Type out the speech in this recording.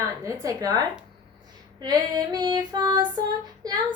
Yani tekrar re, mi, fa, sol, la,